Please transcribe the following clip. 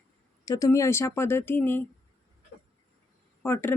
तर तुम्ही अशा पद्धतीने वॉटर.